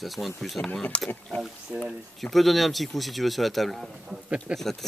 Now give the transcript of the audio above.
Toute façon, un de plus, un de moins. Tu peux donner un petit coup si tu veux sur la table. Ça.